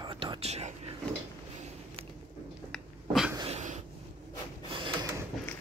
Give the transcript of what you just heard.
Otoczy.